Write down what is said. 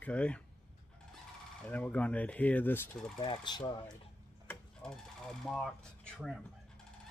Okay, and then we're going to adhere this to the back side of our marked trim.